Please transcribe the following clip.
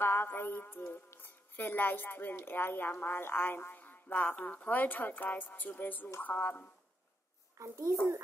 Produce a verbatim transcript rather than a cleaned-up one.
Idee. Vielleicht will er ja mal einen wahren Poltergeist zu Besuch haben. An diesem